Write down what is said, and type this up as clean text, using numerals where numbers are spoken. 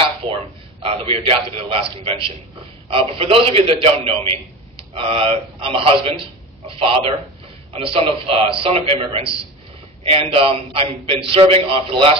Platform that we adapted at the last convention. But for those of you that don't know me, I'm a husband, a father, I'm the son of immigrants, and I've been serving for the last